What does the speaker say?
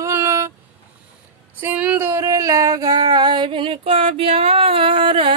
सिंदूर लगाए बिन को ब्याह।